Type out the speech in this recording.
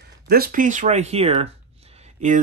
This piece right here is